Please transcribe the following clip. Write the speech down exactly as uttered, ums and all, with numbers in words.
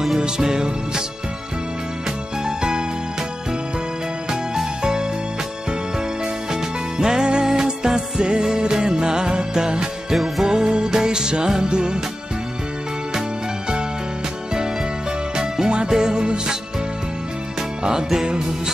Sonhos meus. Nesta serenata eu vou deixando um adeus, adeus.